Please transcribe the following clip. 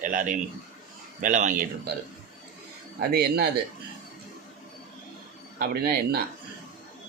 எல்லாரையும் வேலை வாங்கிட்டு இருப்பார். அது என்ன அது அப்படின்னா என்ன?